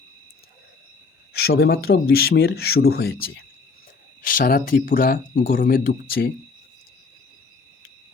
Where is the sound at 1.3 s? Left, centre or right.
Left.